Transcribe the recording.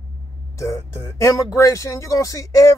the immigration. You're going to see